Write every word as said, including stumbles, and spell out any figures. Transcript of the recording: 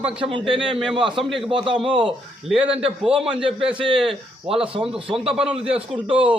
పక్షం ఉంటేనే మేము అసెంబ్లీకి పోతాము, లేదంటే పోమని చెప్పేసి వాళ్ళ సొంత సొంత పనులు చేసుకుంటూ.